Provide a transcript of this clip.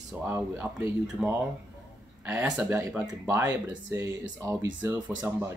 So I will update you tomorrow. I asked about if I can buy it, but they say it's all reserved for somebody.